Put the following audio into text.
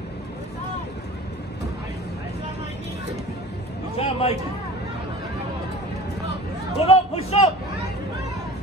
Good job, Mikey. Pull up, push up.